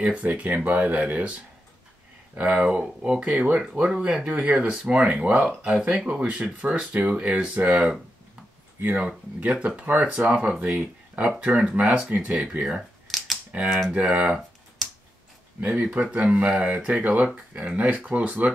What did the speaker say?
If they came by, that is. Okay, what are we going to do here this morning? Well, I think what we should first do is, get the parts off of the upturned masking tape here, and maybe put them, take a look, a nice close look.